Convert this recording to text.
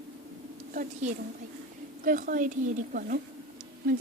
ก็เทลงไป ค่อยๆเทดีกว่าเนาะ มัน